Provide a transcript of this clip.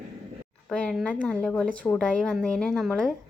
അപ്പോൾ എണ്ണ നല്ലപോലെ ചൂടായി വന്നു കഴിഞ്ഞാൽ നമ്മൾ